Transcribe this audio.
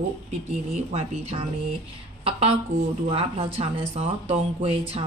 ပြပြလေးဝိုက်ပေးထားမယ်။အပေါက်ကိုသူကဘယ်လောက်ချမလဲဆိုတော့3ခွဲချ။